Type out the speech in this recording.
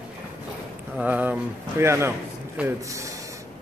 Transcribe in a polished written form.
But yeah, no, it's.